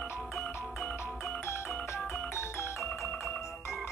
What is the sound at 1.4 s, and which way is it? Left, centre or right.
Music, left.